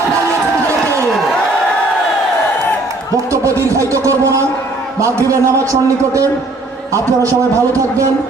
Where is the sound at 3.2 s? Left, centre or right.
Right.